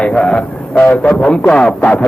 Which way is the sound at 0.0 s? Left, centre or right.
Left.